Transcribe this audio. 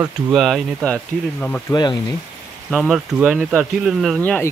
Nomor 2 ini tadi, nomor 2 yang ini. Nomor 2 ini tadi linernya.